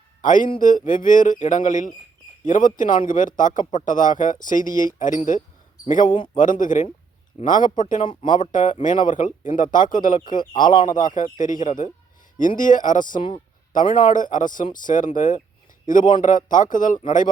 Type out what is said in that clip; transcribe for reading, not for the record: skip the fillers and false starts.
5 வெவ்வேறு இடங்களில் 24 பேர் தாக்கப்பட்டதாக செய்தியை அறிந்து மிகவும் வருந்துகிறேன். நாகப்பட்டினம் மாவட்ட மீனவர்கள் இந்த தாக்குதலுக்கு ஆளானதாக தெரிகிறது. இந்திய அரசும் தமிழ்நாடு அரசும் சேர்ந்து இதுபோன்ற தாக்குதல் நடைபெற.